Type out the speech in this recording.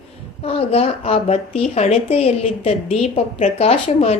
ಆಗ ಆ ಬತ್ತಿ ಹಣತೆಯಲ್ಲಿದ್ದ ದೀಪ ಪ್ರಕಾಶಮಾನ.